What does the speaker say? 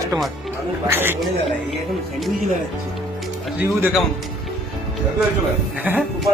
তোমার রিভিউ দে কেমন?